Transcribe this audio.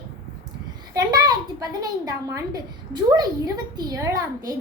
2015ஆம் ஆண்டு ஜூலை 27ஆம் தேதி.